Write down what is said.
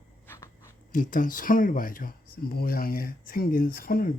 일단 선을 봐야죠. 모양에 생긴 선을.